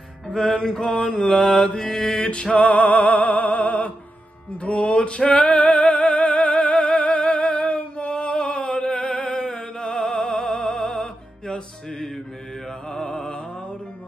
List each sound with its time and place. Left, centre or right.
0.3 s mantra: centre; by 2.4 s left
2.5 s music: left; by 13.4 s centre